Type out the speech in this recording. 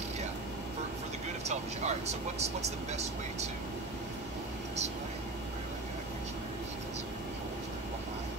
Yeah, for the good of television. All right, so what's the best way to explain, really? I actually that's behind.